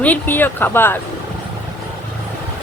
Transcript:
প্রিয় খাবার।